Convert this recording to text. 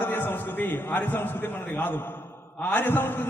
భారతీయ సంస్కృతి, ఆర్య సంస్కృతి మనది కాదు. ఆ ఆర్య సంస్కృతి.